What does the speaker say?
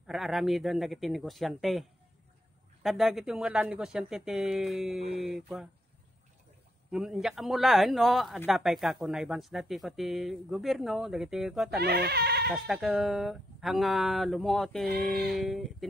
Ar-aramiden dagiti negosyante. Ta dagiti met la negosyante ti kua. Ngem diak ammo laeng no adda pay ka connivance dati kua ti gobierno, dagiti kua, ta no kasta ket haan nga lumuo ti